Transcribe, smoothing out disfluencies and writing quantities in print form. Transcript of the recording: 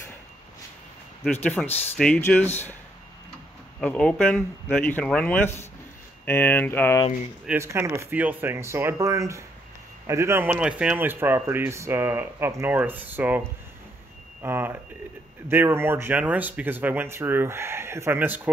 There's different stages of open that you can run with, and it's kind of a feel thing. So I did it on one of my family's properties up north, so they were more generous because if I went through, if I misquoted